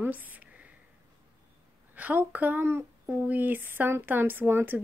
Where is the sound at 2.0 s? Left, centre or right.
Right.